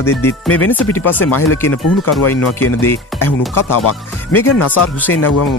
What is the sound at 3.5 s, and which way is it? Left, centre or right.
Speech, left.